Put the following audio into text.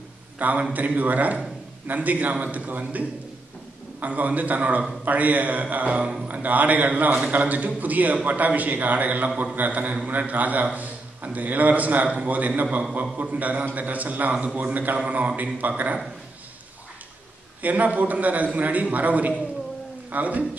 ராமன் திரும்பி வரார். நந்தி கிராமத்துக்கு வந்து அங்கே வந்து தன்னோட பழைய அந்த ஆடைகள்லாம் வந்து களைஞ்சிட்டு புதிய பட்டாபிஷேக ஆடைகள்லாம் போட்டுக்கிறார். தன்னை முன்னாடி ராஜா அந்த இளவரசனாக இருக்கும்போது என்ன போட்டுட்டாரோ அந்த ட்ரெஸ் எல்லாம் வந்து போட்டுன்னு கிளம்பணும் அப்படின்னு பார்க்குறார். என்ன போட்டிருந்தார் அதுக்கு முன்னாடி? மரவுரி, அதாவது.